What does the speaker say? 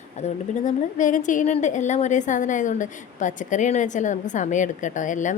അതുകൊണ്ട് പിന്നെ നമ്മൾ വേഗം ചെയ്യുന്നുണ്ട്. എല്ലാം ഒരേ സാധനം ആയതുകൊണ്ട്. പച്ചക്കറിയാണ് വെച്ചാൽ നമുക്ക് സമയം എടുക്കാം കേട്ടോ. എല്ലാം.